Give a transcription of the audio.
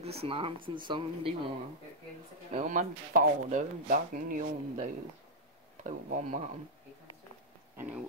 August 1971. Me and my father, back in the old days, play with my mom. And it